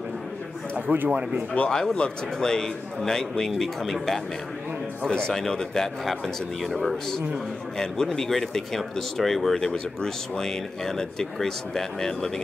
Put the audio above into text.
Like, who'd you want to be? Well, I would love to play Nightwing becoming Batman, because I know that that happens in the universe. And wouldn't it be great if they came up with a story where there was a Bruce Wayne and a Dick Grayson Batman living